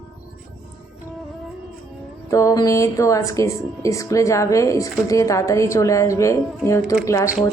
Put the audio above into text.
তো মেয়ে তো আজকে স্কুলে যাবে, স্কুল থেকে তাড়াতাড়ি চলে আসবে, যেহেতু ক্লাস।